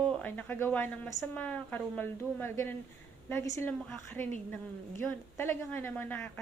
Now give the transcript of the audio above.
Ay nakagawa ng masama, karumal-dumal, ganun. Lagi silang makakarinig ng yun. Talaga nga namang.